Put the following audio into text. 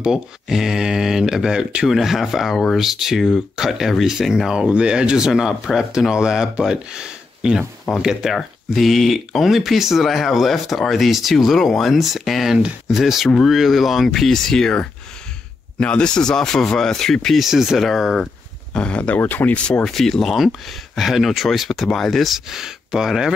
And about 2.5 hours to cut everything. Now, the edges are not prepped and all that, but you know, I'll get there. The only pieces that I have left are these two little ones and this really long piece here. Now, this is off of three pieces that were 24 feet long. I had no choice but to buy this, but I haven't